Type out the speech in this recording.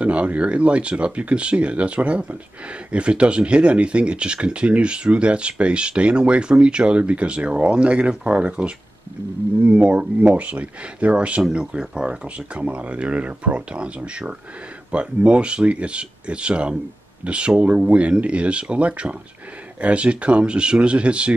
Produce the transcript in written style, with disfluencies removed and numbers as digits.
Out here, it lights it up. You can see it. That's what happens. If it doesn't hit anything, it just continues through that space, staying away from each other because they are all negative particles, mostly. There are some nuclear particles that come out of there that are protons, I'm sure. But mostly it's the solar wind is electrons. As it comes, as soon as it hits the